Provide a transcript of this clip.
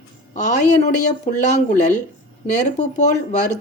ஆயனுடைய புல்லாங்குழல் நெருப்பு போல்.